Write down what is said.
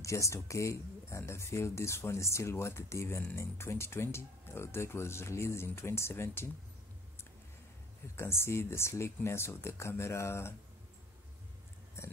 Just okay, and I feel this phone is still worth it even in 2020, although it was released in 2017. You can see the sleekness of the camera. And